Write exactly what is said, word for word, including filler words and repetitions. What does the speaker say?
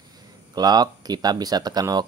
Clock, kita bisa tekan OK.